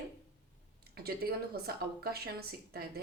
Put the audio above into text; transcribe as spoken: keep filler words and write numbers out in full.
ಜೊತೆಗೆ ಒಂದು ಹೊಸ ಅವಕಾಶನೂ ಸಿಗ್ತಾ ಇದೆ.